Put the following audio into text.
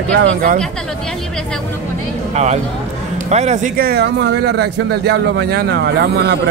Clavan, que hasta los días libres sea uno con ellos. Ah, vale. Padre, así que vamos a ver la reacción del diablo mañana, ¿vale? Vamos a